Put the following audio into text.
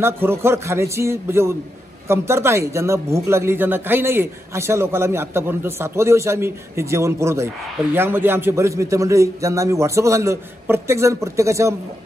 खरोखर खाण्याची म्हणजे कमतरता आहे, ज्यांना भूक लागली, ज्यांना काही नाही आहे, अशा लोकांना आम्ही आत्तापर्यंत सातवा दिवस आम्ही हे जेवण पुरवत आहे. तर यामध्ये आमचे बरेच मित्रमंडळी ज्यांना आम्ही व्हॉट्सअपवर आणलं, प्रत्येकजण प्रत्येकाच्या.